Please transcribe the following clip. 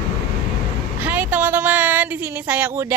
Hai teman-teman, di sini saya udah